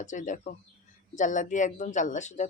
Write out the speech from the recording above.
দেখো জানলা দিয়ে একদম জানলা সোজা।